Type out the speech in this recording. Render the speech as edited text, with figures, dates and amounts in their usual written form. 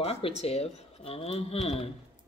Cooperative.